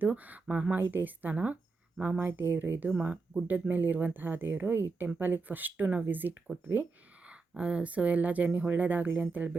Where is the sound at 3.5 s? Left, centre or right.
Right.